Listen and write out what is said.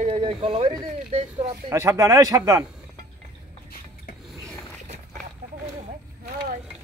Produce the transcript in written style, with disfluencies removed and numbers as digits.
সাবধান, এই সাবধান।